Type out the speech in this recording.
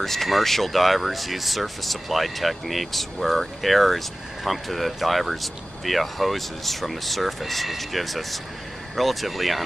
Commercial divers use surface supply techniques where air is pumped to the divers via hoses from the surface, which gives us relatively